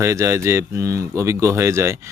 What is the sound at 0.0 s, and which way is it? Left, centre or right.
Speech, right.